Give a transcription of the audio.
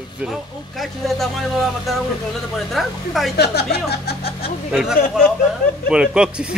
Un cacho de tamaño no va a matar a uno que lo mete por detrás. Ay, Dios mío. Por el coxis.